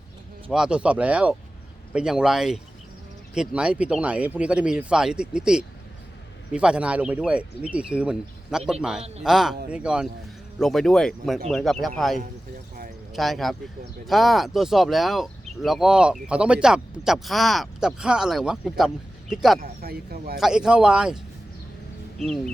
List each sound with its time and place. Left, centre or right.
0.5 s speech: centre
19.5 s speech: right
20.4 s speech: centre
22.2 s speech: centre